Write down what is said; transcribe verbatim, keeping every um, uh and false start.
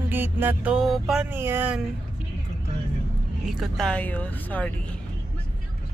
Gate na to. Paano yan? Ikot tayo. Ikot tayo. Sorry.